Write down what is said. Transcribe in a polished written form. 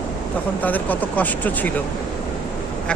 তখন তাদের কত কষ্ট ছিল।